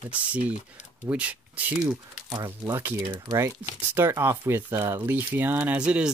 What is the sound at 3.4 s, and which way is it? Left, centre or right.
Speech, right.